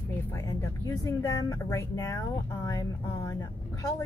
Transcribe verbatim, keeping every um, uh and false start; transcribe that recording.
Me if I end up using them. Right now I'm on college.